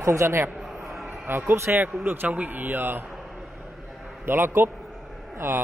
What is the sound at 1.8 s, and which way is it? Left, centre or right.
Speech, right.